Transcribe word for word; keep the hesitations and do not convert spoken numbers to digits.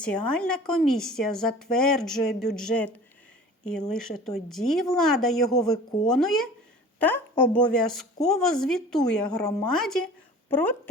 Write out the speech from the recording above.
Спеціальна комісія затверджує бюджет, і лише тоді влада його виконує та обов'язково звітує громаді про.